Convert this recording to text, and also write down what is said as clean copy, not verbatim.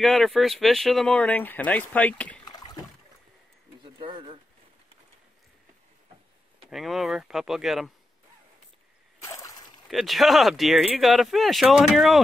Got our first fish of the morning, a nice pike. He's a darter. Bring him over, Pup will get him. Good job, dear. You got a fish all on your own.